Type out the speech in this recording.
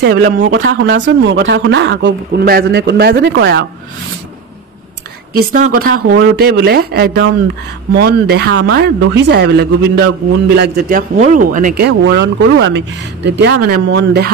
বোলে মোৰ কথা শুনাচোন, মোৰ কথা শুনা। আকৌ কোনোবা এজনে কয় আৰু কৃষ্ণৰ কথা সোঁৱৰোতেই বোলে একদম মন দেহা আমাৰ দহি যায় বোলে। গোবিন্দৰ গুণবিলাক যেতিয়া সোঁৱৰো, এনেকৈ সোঁৱৰণ কৰোঁ আমি, তেতিয়া মানে মন দেহা।